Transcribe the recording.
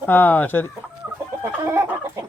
ആ ശരി.